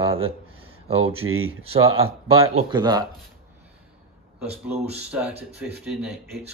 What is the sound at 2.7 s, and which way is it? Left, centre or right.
Speech, centre.